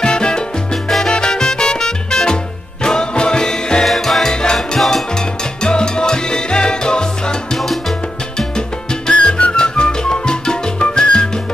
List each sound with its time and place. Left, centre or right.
0.0 s salsa music: left
1.0 s music: centre
3.8 s music: centre
4.3 s music: centre
4.6 s music: centre
5.1 s salsa music: centre
7.5 s salsa music: centre
8.4 s music: centre